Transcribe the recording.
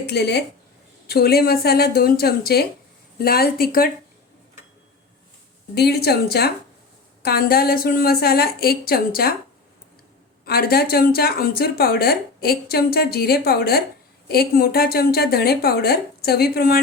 घेतलेले आहेत. छोले मसाला 2 चमचे, लाल तिखट 1.5 चमचा, कांदा लसूण मसाला 1 चमचा, अर्धा चमचा आमचूर पावडर, 1 चमचा जिरे पावडर, 1 मोठा चमचा धणे पावडर, चवीप्रमाणे.